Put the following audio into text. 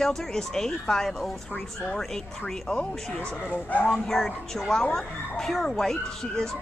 Shelter is A5034830. She is a little long-haired Chihuahua, pure white. She is